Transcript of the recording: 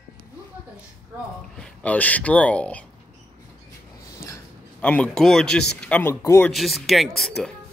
You look like a straw. A straw. I'm a gorgeous gangster.